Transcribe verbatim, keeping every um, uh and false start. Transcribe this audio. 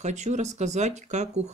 Хочу рассказать, как